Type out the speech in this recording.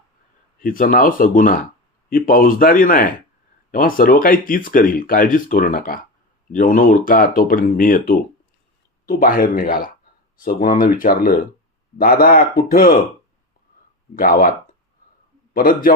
हिचं नाव सगुणा. ही फौजदारी नाही, तेव्हा सर्व काही तीच करील, काळजीच करू नका. जेवण उरका, तोपर्यंत मी येतो. तो बाहेर निघाला. सगुणानं विचारलं, दादा कुठं? गावात. परत.